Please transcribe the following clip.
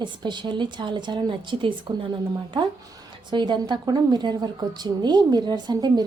Especially చాలా చాలా నచ్చి తీసుకున్నాను అనమాట. సో ఇదంతా కూడా మిర్రర్ వర్క్ వచ్చింది. మిర్రర్స్ అంటే.